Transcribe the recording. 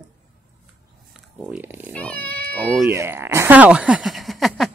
Oh yeah, oh yeah. Ow!